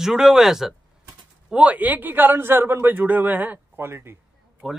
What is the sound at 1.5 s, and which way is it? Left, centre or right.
A man's voice, centre.